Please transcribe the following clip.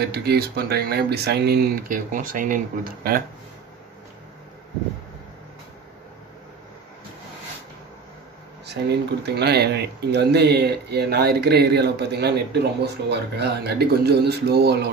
Trick use பண்ணுறீங்கன்னா இப்படி sign in கேட்கும், சைன்இன் கொடுத்துருங்க. சைன்இன் கொடுத்தீங்கன்னா இங்கே வந்து நான் இருக்கிற ஏரியாவில் பார்த்தீங்கன்னா நெட்டு ரொம்ப ஸ்லோவாக இருக்குது. அதுங்காட்டி கொஞ்சம் வந்து ஸ்லோவாக.